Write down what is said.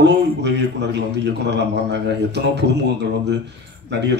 எவ்வளோ உதவி இயக்குநர்கள் வந்து இயக்குநராக மாறினாங்க. எத்தனோ புதுமுகங்கள் வந்து நடிகர்.